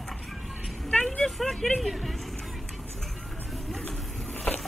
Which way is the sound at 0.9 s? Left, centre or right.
Left.